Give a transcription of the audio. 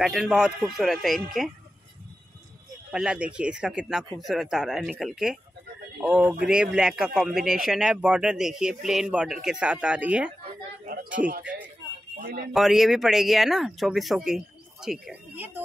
Pattern बहुत खूबसूरत है इनके। पल्ला देखिए इसका कितना खूबसूरत आ रहा है निकल के, और ग्रे ब्लैक का कॉम्बिनेशन है। बॉर्डर देखिए प्लेन बॉर्डर के साथ आ रही है, ठीक। और ये भी पड़ेगी है ना 2400 की, ठीक है।